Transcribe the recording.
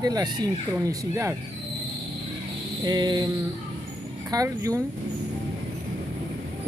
De la sincronicidad. Carl Jung.